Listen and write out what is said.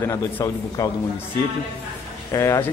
Coordenador de saúde bucal do município. A gente